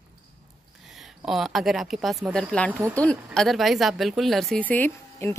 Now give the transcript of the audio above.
और अगर आपके पास मदर प्लांट हो तो, अदरवाइज़ आप बिल्कुल नर्सरी से इनके।